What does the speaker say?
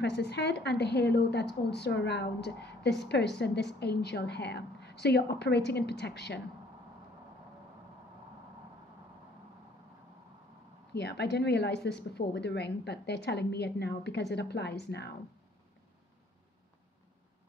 Empress's head and the halo that's also around this person, this angel here. So you're operating in protection. Yeah, I didn't realize this before with the ring, but they're telling me it now because it applies now.